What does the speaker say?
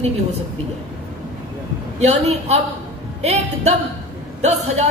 भी हो सकती है। यानी अब एकदम 10,000।